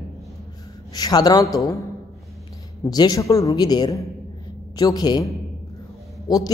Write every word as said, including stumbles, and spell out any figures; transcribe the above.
সাধারণত যে সকল রোগীদের চোখে অতি।